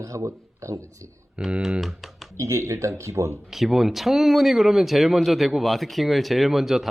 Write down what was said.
하고 당겼지. 이게 일단 기본. 기본 창문이 그러면 제일 먼저 되고 마스킹을 제일 먼저.